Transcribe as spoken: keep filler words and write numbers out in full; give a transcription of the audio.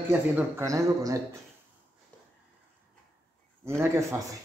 Aquí haciendo el canedo con esto. Mira qué fácil.